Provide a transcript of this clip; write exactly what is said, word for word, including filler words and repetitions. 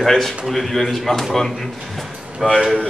Highschule, die wir nicht machen konnten, weil